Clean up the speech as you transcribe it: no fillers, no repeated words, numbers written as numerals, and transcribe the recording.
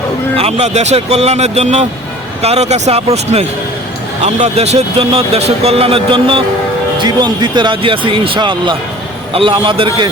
আমরা দেশের কল্যাণের জন্য কারো কাছে আপোষ নেই। আমরা দেশের জন্য, দেশের কল্যাণের জন্য জীবন দিতে রাজি আছি ইনশাআল্লাহ। আল্লাহ আমাদেরকে।